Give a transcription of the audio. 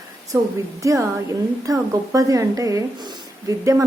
So విద్య ఎంత గొప్పది అంటే విద్య.